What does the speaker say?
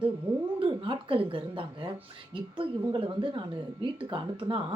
3 நாட்கள் இங்கே இருந்தாங்க. இப்போ இவங்களை வந்து நான் வீட்டுக்கு அனுப்புனா.